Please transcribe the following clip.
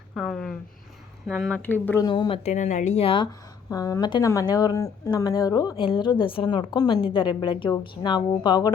ನನ್ನ ಮಕ್ಕಳಿಬ್ರು ಮತ್ತು ನನ್ನ ಅಳಿಯ ಮತ್ತು ನಮ್ಮ ಮನೆಯವರು ಎಲ್ಲರೂ ದಸರಾ ನೋಡ್ಕೊಂಡು ಬಂದಿದ್ದಾರೆ ಬೆಳಗ್ಗೆ ಹೋಗಿ. ನಾವು ಪಾವಗಡ.